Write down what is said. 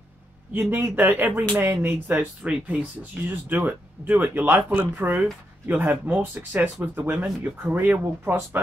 You need that. Every man needs those three pieces. You just do it. Do it. Your life will improve. You'll have more success with the women. Your career will prosper.